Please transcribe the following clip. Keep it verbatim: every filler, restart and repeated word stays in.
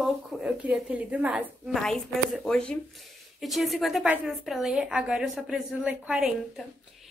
Pouco, eu queria ter lido mais, mais, mas hoje eu tinha cinquenta páginas pra ler, agora eu só preciso ler quarenta.